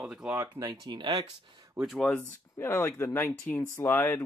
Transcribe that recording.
With the Glock 19X, which was, you know, like the 19 slide.